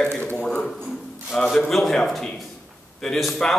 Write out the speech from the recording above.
Executive order that will have teeth, that is founded.